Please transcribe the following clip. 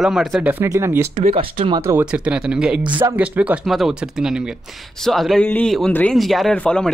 ಮಾಡ್ತಾರೆ, ಡೆಫಿನೆಟ್ಲಿ ನಾನು ಎಷ್ಟು ಬೇಕೋ ಅಷ್ಟನ್ನು ಮಾತ್ರ ಓದಿಸಿರ್ತೀನಿ ಆಯಿತಾ. ನಿಮಗೆ ಎಕ್ಸಾಮ್ಗೆ ಎಷ್ಟು ಬೇಕೋ ಅಷ್ಟು ಮಾತ್ರ ಓದಿಸಿರ್ತೀನಿ ನಾನು ನಿಮಗೆ. ಸೊ ಅದರಲ್ಲಿ ಒಂದು ರೇಂಜ್ ಯಾರ್ಯಾರು ಫಾಲೋ ಮಾಡಿ.